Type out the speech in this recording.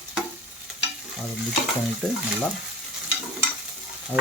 அதை மிக்ஸ் பண்ணிவிட்டு நல்லா.